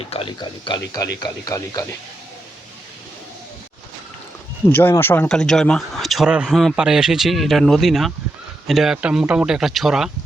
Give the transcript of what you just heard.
কালী কালী কালী কালী কালী কালী কালী। জয় মা শ্মশানকালী, জয় মা। ছড়ার পাড়ে এসেছি। এটা নদী না, এটা একটা মোটামুটি একটা ছড়া।